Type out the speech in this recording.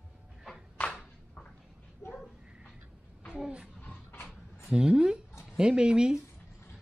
Hmm? Hey, baby.